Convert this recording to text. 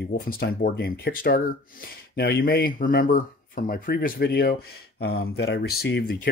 Wolfenstein board game Kickstarter. Now, you may remember from my previous video that I received the